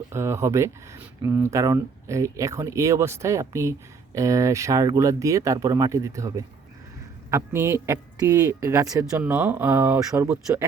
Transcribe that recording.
হবে, কারণ এখন এই অবস্থায় আপনি সারগুলো দিয়ে তারপরে মাটি দিতে হবে। আপনি একটি গাছের জন্য সর্বোচ্চ